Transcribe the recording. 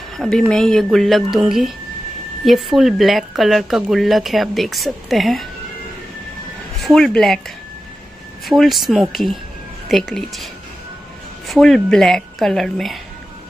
अभी मैं ये गुल्लक दूंगी। ये full black colour का गुल्लक है, आप देख सकते हैं, full black, full smoky, देख लीजिए, full black colour में।